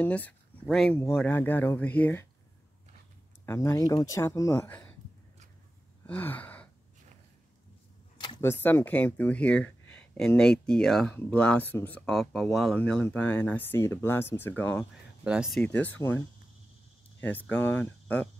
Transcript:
In this rainwater I got over here, I'm not even gonna chop them up. But something came through here and ate the blossoms off my watermelon vine. I see the blossoms are gone, but I see this one has gone up.